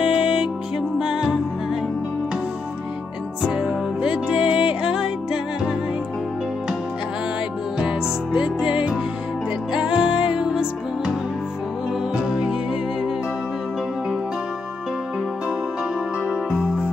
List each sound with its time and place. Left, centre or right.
0.0 s music: centre
3.4 s music: centre
8.3 s music: right
12.2 s music: centre